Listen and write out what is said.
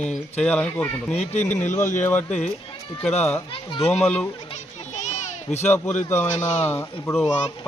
చేయాలని కోరుకుంటున్నాం. నీటిని నిల్వలు చేయబట్టి ఇక్కడ దోమలు, విషపూరితమైన ఇప్పుడు.